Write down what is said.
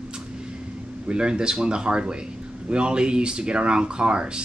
We learned this one the hard way. We only used to get around cars.